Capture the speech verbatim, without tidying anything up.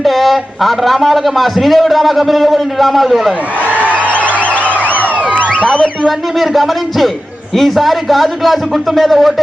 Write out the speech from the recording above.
అంటే ఆ డ్రామాలకు మా శ్రీదేవి డ్రామా కంపెనీలో కూడా ఇన్ని డ్రామాలు చూడాలి. కాబట్టి ఇవన్నీ మీరు గమనించి ఈసారి గాజు గ్లాసు గుర్తు మీద ఓటే.